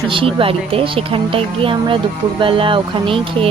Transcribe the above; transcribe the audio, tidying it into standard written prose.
পিসির বাড়িতে। সেখানটায় গিয়ে আমরা দুপুরবেলা ওখানেই খেয়ে।